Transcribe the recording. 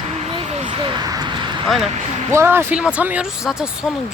Aynen. Bu aralar film atamıyoruz. Zaten son.